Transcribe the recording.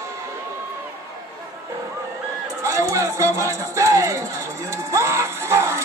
I welcome on stage, Marksman.